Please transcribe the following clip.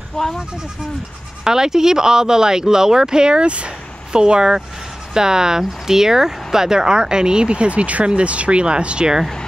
Well, I want the farm. I like to keep all the lower pears for the deer, but there aren't any because we trimmed this tree last year.